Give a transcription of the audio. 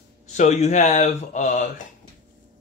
So you have